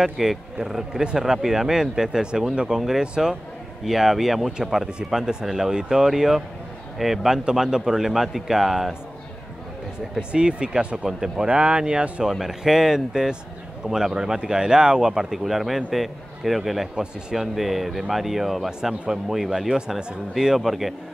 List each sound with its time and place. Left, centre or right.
0.0 s speech: centre
10.3 s speech: centre
16.9 s speech: centre